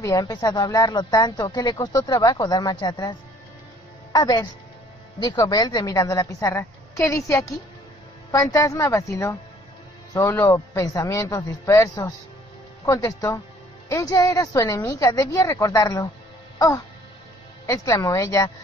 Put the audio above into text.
Había empezado a hablarlo tanto que le costó trabajo dar marcha atrás. A ver, dijo Beldre mirando la pizarra, ¿qué dice aquí? Fantasma vaciló. Solo pensamientos dispersos, contestó. Ella era su enemiga, debía recordarlo. Oh, exclamó ella.